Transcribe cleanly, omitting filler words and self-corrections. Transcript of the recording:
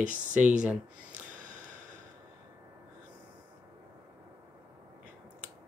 This season.